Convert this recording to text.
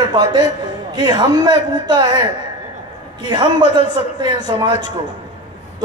पाते कि हम में बूता है कि हम बदल सकते हैं समाज को।